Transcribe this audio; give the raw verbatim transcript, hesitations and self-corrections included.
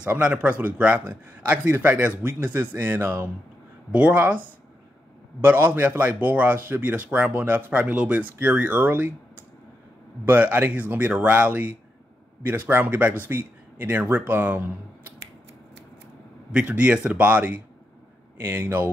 So I'm not impressed with his grappling. I can see the fact that his weaknesses in um, Borjas, but ultimately I feel like Borjas should be the scramble enough. It's probably a little bit scary early, but I think he's gonna be able to rally, be able to scramble, get back to his feet, and then rip um, Victor Diaz to the body and, you know,